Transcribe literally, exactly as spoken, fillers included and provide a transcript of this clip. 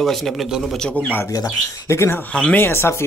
इसने अपने दोनों बच्चों को मार दिया था। लेकिन हमें ऐसा।